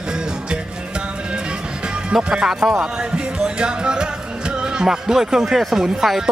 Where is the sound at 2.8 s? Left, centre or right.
Centre.